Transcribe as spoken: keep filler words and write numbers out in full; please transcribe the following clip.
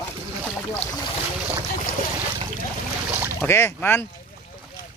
Oke, Man.